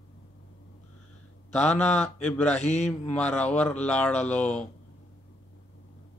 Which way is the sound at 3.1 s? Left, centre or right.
Centre.